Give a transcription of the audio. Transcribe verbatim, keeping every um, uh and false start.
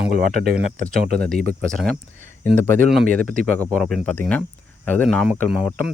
உங்கள் வாட்டர் டிவினர் திருச்செங்கோட்டு தீபக் பேசுகிறேங்க. இந்த பதிவில் நம்ம எதை பற்றி பார்க்க போகிறோம் அப்படின்னு பார்த்தீங்கன்னா, அதாவது நாமக்கல் மாவட்டம்.